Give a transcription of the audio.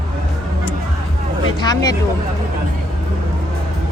ไปถามแม่โดม